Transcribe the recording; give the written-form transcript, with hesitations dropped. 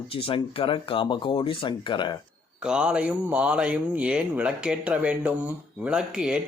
சங்கர காமகோடி சங்கர. காலையும் மாலையும் ஏன் விளக்கேற்ற வேண்டும்? விளக்கு.